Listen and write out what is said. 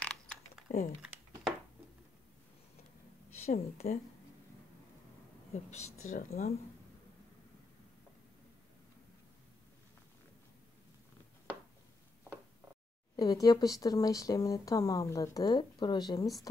Evet. Şimdi yapıştıralım. Evet, yapıştırma işlemini tamamladık. Projemiz